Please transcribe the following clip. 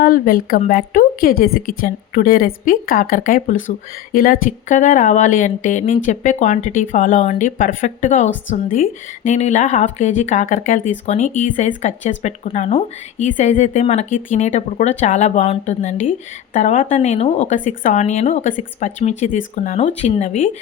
Welcome back to KJC kitchen. Today recipe కాకరకాయ పులుసు. ఇలా చిక్కగా రావాలి అంటే నేను చెప్పే క్వాంటిటీ ఫాలో అవ్వండి, పర్ఫెక్ట్గా వస్తుంది. నేను ఇలా హాఫ్ కేజీ కాకరకాయలు తీసుకొని ఈ సైజ్ కట్ చేసి పెట్టుకున్నాను. ఈ సైజ్ అయితే మనకి తినేటప్పుడు కూడా చాలా బాగుంటుందండి. తర్వాత నేను ఒక 6 ఆనియన్, ఒక 6 పచ్చిమిర్చి తీసుకున్నాను, చిన్నవి.